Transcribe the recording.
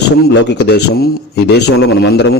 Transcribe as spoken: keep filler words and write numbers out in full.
లౌకిక దేశం. ఈ దేశంలో మనమందరము.